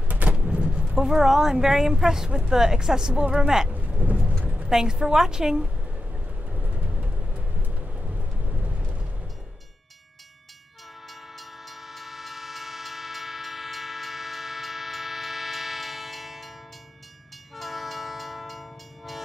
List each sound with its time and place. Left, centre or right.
0.1 s a sound: right
0.5 s a sound: right
0.9 s speech: centre
6.7 s vehicle: right
7.9 s thunder: right
11.3 s train: centre
17.6 s train: centre